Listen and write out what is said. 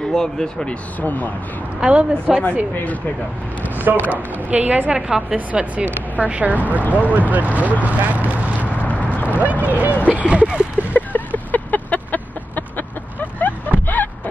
Love this hoodie so much. I love this sweatsuit. One of my favorite pickups. So comfortable. Yeah, you guys got to cop this sweatsuit for sure. Like, what was the factor? Let me in.